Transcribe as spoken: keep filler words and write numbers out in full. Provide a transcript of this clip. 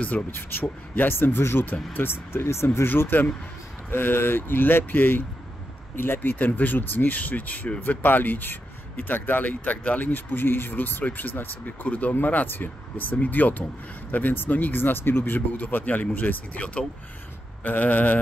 Zrobić. Ja jestem wyrzutem. To jest, to jestem wyrzutem yy, i lepiej, i lepiej ten wyrzut zniszczyć, wypalić i tak dalej, i tak dalej, niż później iść w lustro i przyznać sobie, kurde, on ma rację, jestem idiotą. Tak więc no, nikt z nas nie lubi, żeby udowadniali mu, że jest idiotą. Eee,